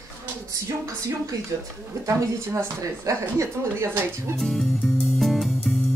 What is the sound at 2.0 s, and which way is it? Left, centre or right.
A woman's voice, right.